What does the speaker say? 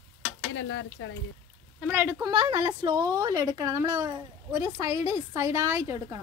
നമ്മൾ എടുക്കുമ്പോൾ നല്ല സ്ലോയിൽ എടുക്കണം. നമ്മൾ ഒരു സൈഡായിട്ട് എടുക്കണം.